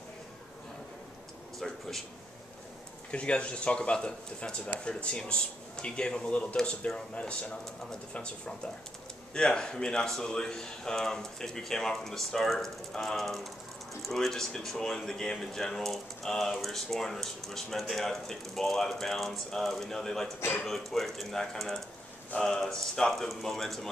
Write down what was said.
Start pushing. Could you guys just talk about the defensive effort? It seems you gave them a little dose of their own medicine on the defensive front there. Yeah, I mean, absolutely. I think we came out from the start, really just controlling the game in general. We were scoring, which meant they had to take the ball out of bounds. We know they like to play really quick, and that kind of stopped the momentum.